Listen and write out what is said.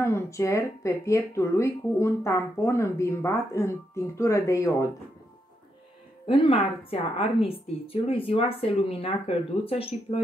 Un cerc pe pieptul lui cu un tampon îmbimbat în tinctură de iod. În marțea armistițiului, ziua se lumina călduță și ploioasă.